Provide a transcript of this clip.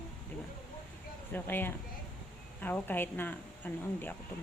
Di ba? So, kaya, ako kahit na, ano, hindi ako.